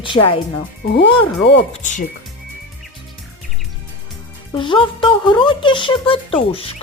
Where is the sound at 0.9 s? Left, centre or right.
Left.